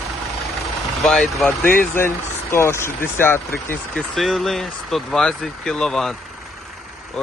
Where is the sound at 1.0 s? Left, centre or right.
Centre.